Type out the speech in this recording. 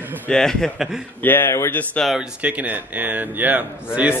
Yeah, yeah, we're just kicking it, and yeah, see you.